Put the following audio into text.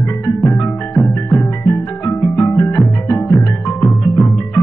(no speech)